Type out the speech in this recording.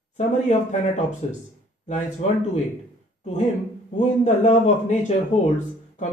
Summary of Thanatopsis, lines 1 to 8. To him who in the love of nature holds,